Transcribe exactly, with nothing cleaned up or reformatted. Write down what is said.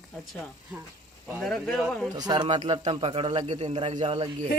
अच्छा। हाँ। इंदिरा गए होगा? तो सर मतलब तुम पकड़ो लग गए तो इंदिरा के जाओ लग गए।